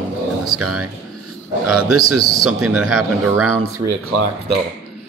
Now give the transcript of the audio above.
In the sky. This is something that happened around 3 o'clock, though.